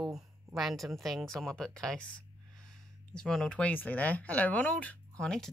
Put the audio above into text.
Random things on my bookcase. There's Ronald Weasley there. Hello, Ronald. Oh, I need to